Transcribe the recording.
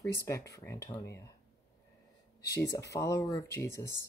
Respect for Antonia. She's a follower of Jesus.